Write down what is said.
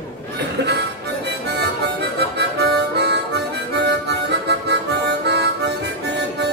(no speech)